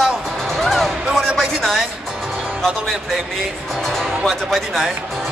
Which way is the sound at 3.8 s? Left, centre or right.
Centre.